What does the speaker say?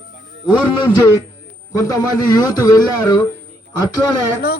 ఊరు నుంచి కొంతమంది యూత్ వెళ్ళారు. అట్లనే.